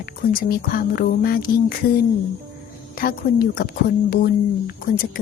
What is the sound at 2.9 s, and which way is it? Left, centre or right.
Speech, centre.